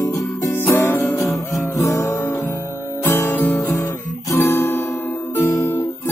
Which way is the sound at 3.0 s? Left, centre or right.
Left.